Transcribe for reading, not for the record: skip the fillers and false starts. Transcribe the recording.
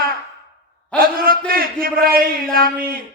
হযরতে জিবরাইল আমিন।